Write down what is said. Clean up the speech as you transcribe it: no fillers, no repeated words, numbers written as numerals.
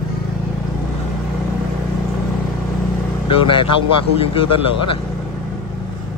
Đường này thông qua khu dân cư Tên Lửa nè.